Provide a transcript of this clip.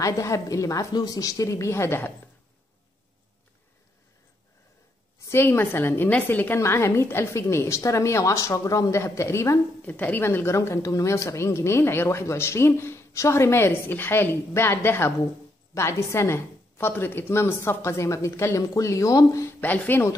ذهب، اللي معاه فلوس يشتري بيها ذهب. سي مثلا الناس اللي كان معاها 100,000 جنيه اشترى 110 جرام ذهب تقريبا الجرام كان 870 جنيه العيار 21. شهر مارس الحالي باع ذهبه بعد سنة فترة إتمام الصفقة زي ما بنتكلم كل يوم ب